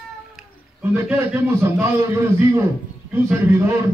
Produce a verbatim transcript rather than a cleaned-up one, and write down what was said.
Donde quiera que hemos andado, yo les digo que un servidor.